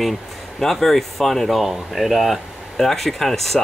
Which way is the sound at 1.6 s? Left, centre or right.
Centre.